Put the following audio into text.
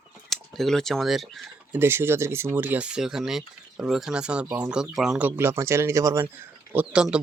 এগুলো হচ্ছে আমাদের দেশীয় জাতের কিছু মুরগি আসছে ওখানে। তারপর ওখানে আছে আমাদের ব্রাউন কক। ব্রাউন ককগুলো আপনারা চাইলে নিতে পারবেন, অত্যন্ত।